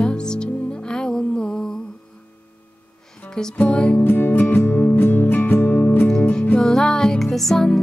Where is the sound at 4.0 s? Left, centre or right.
Left.